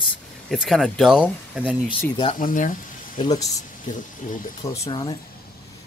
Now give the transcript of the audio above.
It's kind of dull, and then you see that one there. It looks, get a little bit closer on it.